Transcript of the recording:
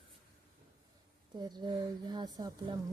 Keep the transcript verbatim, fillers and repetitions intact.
तर ह्या असा आपला.